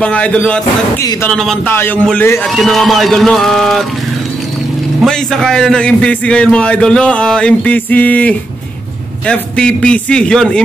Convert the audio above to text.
Mga idol, no, at nagkita na naman tayong muli. At yun na nga mga idol, no, at may isa kaya na ng MPC ngayon mga idol, no, MPC FTPC, yun.